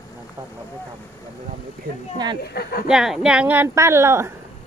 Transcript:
งานปั้นเราไม่ทำเราไม่ทำไม่เป็น งานอย่างงานปั้นเรา